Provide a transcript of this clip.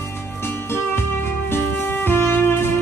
(no speech)